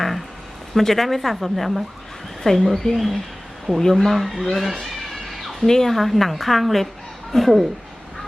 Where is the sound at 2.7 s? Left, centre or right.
Centre.